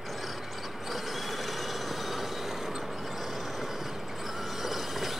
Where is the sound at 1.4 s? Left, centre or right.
Centre.